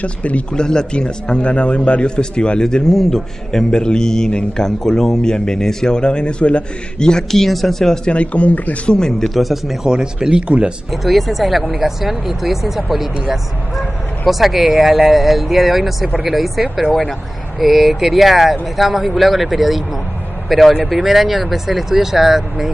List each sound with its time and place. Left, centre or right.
0.0 s a man's voice: left
0.6 s a man's voice: centre
4.6 s a man's voice: centre
8.1 s a man's voice: left
8.9 s a man's voice: centre
9.3 s speech: centre
9.9 s speech: centre
10.9 s speech: centre